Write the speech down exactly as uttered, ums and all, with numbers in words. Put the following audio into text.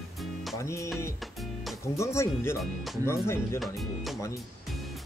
많이 건강상의 문제는 아니에요. 건강상의 음. 문제는 아니고 좀 많이.